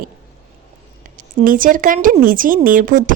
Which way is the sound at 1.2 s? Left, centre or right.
Right.